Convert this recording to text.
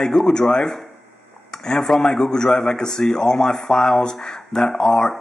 Google Drive, and from my Google Drive I can see all my files that are